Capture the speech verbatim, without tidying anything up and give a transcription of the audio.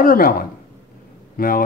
Watermelon. Now.